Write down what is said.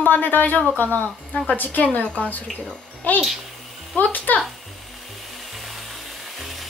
番で大丈夫かな。なんか事件の予感するけど。えい、お、来た。